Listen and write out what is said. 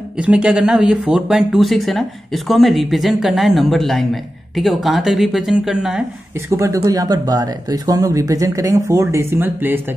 इसमें क्या करना है, ये 4.26 है ना, इसको हमें रिप्रेजेंट करना है नंबर लाइन में, ठीक है। वो कहाँ तक रिप्रेजेंट करना है, इसके ऊपर देखो यहाँ पर बार है, तो इसको हम लोग रिप्रेजेंट करेंगे 4 डेसिमल प्लेस तक।